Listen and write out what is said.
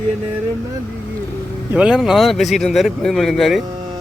இவ்வளோ நேரம் நல்லா தான் பேசிக்கிட்டு இருந்தார், இது பண்ணியிருந்தார்.